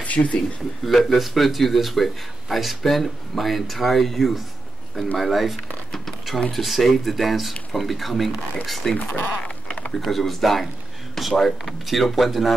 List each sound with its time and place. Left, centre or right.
0.0 s a sound: left
0.8 s speech: centre
8.9 s speech: left
9.4 s sheep: left
10.0 s speech: centre